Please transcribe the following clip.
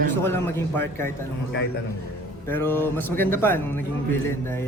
Gusto ko lang maging part kahit anong role. Kahit anong role. Pero mas maganda pa nung naging villain dahil